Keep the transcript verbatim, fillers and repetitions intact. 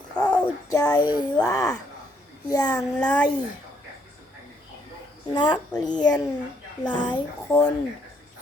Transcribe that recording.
เข้าใจว่า อย่างไร นักเรียนหลายคน